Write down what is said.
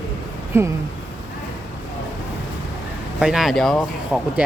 ไฟหน้าเดี๋ยวขอกุญแจ